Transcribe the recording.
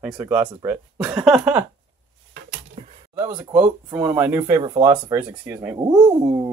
Thanks for the glasses, Brett. That was a quote from one of my new favorite philosophers, excuse me. Ooh.